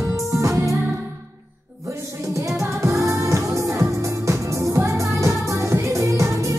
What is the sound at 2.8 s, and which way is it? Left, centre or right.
Music, right.